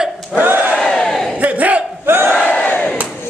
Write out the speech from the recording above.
Hooray! Hip hip! Hooray!